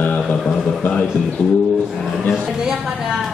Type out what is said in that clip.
Bapak-bapak, ibu-ibu semuanya. Jaya pada.